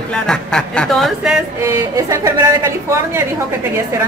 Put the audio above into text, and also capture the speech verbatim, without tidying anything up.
Claro. Entonces, eh, esa enfermera de California dijo que quería ser.